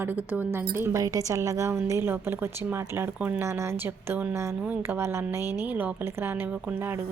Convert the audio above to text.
అడుగుతూ ఉందండి. బయట చల్లగా ఉంది, లోపలికి వచ్చి మాట్లాడుకున్నానా అని చెప్తూ ఉన్నాను. ఇంకా వాళ్ళ అన్నయ్యని లోపలికి రానివ్వకుండా అడుగు.